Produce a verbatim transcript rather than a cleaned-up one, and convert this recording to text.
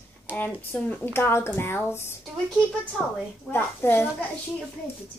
Um, some Gargamels. Do we keep a tally? Where, That the- Shall I get a sheet of paper to